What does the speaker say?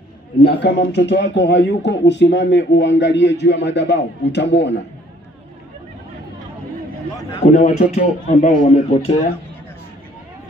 Na kama mtoto wako hayuko, usimame uangalie juu ya madhabahu, utamwona. Kuna watoto ambao wamepotea.